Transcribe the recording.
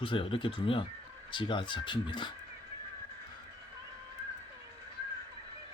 보세요. 이렇게 두면 지가 잡힙니다.